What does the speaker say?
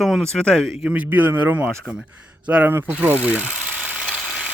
Воно цвіте якимись білими ромашками. Зараз ми попробуємо.